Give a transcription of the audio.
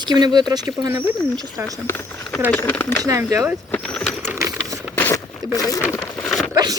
Тільки мене буде трошки погано видно, нічого страшного. Короче, починаємо делать. Тебе видно? Перший.